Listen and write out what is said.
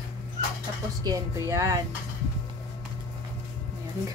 Tapos, ganito yan. Ayan.